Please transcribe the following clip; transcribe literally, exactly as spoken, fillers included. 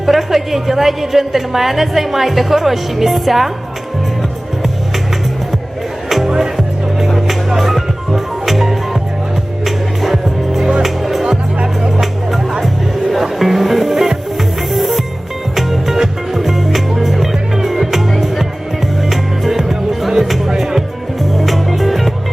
Проходіть, леді і джентльмени, займайте хороші місця.